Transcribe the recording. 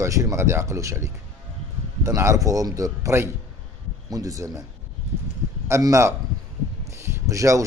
ما غادي يعقلوش عليك، تنعرفوهم de près منذ زمان. اما جاو.